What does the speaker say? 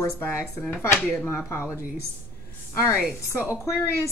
By accident. If I did, my apologies. All right, so Aquarius,